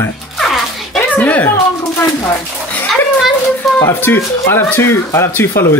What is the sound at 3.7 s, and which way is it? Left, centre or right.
Speech, left.